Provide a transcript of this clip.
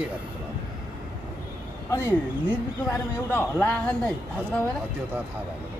के गर्ने त? अनि निर्भीकको बारेमा एउटा हल्ला आयो नि दाइ, थाहा छ तपाईँलाई? त्यो त थाहा भएन।